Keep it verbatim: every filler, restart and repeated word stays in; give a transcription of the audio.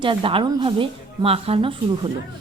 দারুণভাবে মাখানো শুরু হলো।